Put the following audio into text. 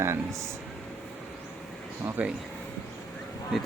Okay. Dito.